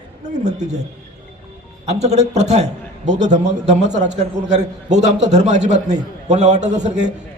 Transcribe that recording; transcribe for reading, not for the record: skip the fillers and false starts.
नवीन म्हणते जे आहे. आमच्याकडे एक प्रथा आहे बौद्ध धर्माचं राजकारण करून, कारण बौद्ध आमचा धर्म अजिबात नाही. कोणाला वाटत असेल की.